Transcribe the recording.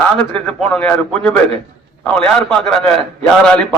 காங்கிரஸ் கட்சி போனவங்க யாரு? கொஞ்சம் பேரு. அவங்களை யார் பாக்குறாங்க? யாராலையும்.